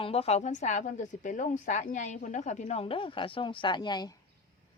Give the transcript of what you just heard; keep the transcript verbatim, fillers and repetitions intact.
บ่เขาพรรษาเพิ่นก็สิไปลงสระใหญ่พุ่นเด้อค่ะพี่น้องเด้อค่ะส่งสระใหญ่